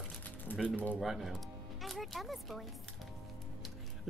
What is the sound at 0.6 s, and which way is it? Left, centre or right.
Speech, left.